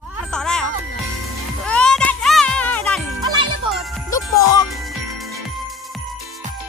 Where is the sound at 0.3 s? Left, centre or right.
Centre.